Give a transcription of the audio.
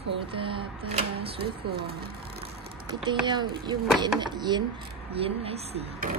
口的水果一定要用盐来洗。